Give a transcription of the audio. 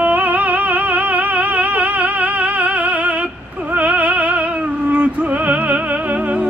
Per te.